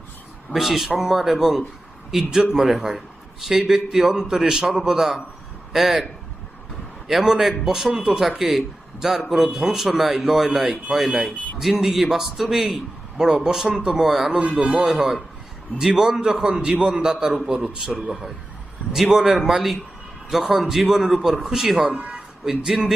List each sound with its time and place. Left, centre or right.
0.5 s a man's voice: centre
4.0 s a man's voice: centre
7.1 s a man's voice: centre
14.6 s speech: centre
18.0 s a man's voice: centre
21.9 s speech: right
22.4 s speech: centre